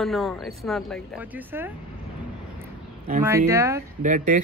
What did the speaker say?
No, it's not like that. What you say? My I'm saying dad? Dad.